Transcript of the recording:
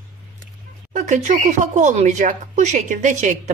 Bakın çok ufak olmayacak. Bu şekilde çektim.